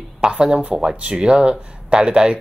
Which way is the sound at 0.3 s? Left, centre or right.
Centre.